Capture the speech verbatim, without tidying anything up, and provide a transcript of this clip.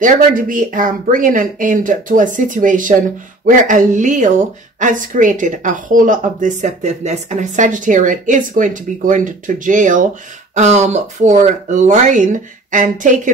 They're going to be um, bringing an end to a situation where a Leo has created a whole lot of deceptiveness, and a Sagittarian is going to be going to jail um, for lying and taking.